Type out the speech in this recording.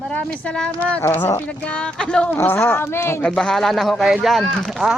Maraming salamat sa pinagkakaloob mo sa amin. Okay, bahala na ho kayo dyan.